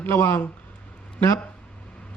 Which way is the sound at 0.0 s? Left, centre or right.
Left.